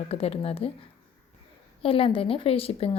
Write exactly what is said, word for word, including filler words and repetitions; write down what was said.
തരുന്നത്. എല്ലാം തന്നെ ഫ്രീ ഷിപ്പിംഗ്.